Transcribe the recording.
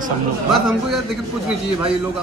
बस हमको यार देखिए कुछ नहीं चाहिए भाई लोग।